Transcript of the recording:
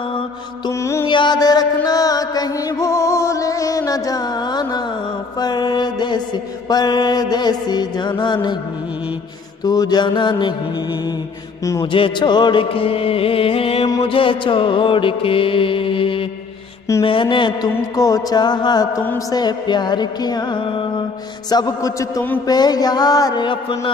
तुम याद रखना कहीं भूल न जाना। परदेसी परदेसी जाना नहीं, तू जाना नहीं, मुझे छोड़ के, मुझे छोड़ के। मैंने तुमको चाहा, तुमसे प्यार किया, सब कुछ तुम पे यार अपना।